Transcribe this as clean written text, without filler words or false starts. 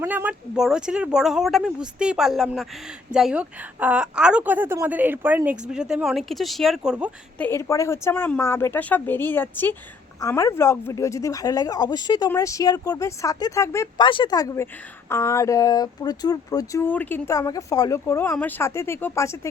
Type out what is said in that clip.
মানে আমার বড় ছেলের বড় হওয়াটা আমি বুঝতেই পারলাম না। যাই হোক, আরও কথা তোমাদের এরপরে নেক্সট ভিডিওতে আমি অনেক কিছু শেয়ার করব। তো এরপরে হচ্ছে আমরা মা বেটা সব বেরিয়ে যাচ্ছি। আমার ব্লগ ভিডিও যদি ভালো লাগে অবশ্যই তোমরা শেয়ার করবে, সাথে থাকবে, পাশে থাকবে, আর প্রচুর প্রচুর কিন্তু আমাকে ফলো করো, আমার সাথে থেকো, পাশে থেকো।